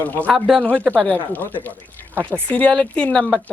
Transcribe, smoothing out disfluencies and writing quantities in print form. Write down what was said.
Up down হইতে পারে আর কি। হতে পারে। আচ্ছা, সিরিয়ালের 3 নাম্বারটা।